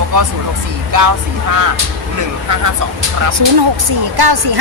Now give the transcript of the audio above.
ก็ 0649451552 ครับ 064945